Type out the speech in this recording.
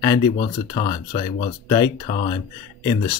And it wants a time, so it wants date time in the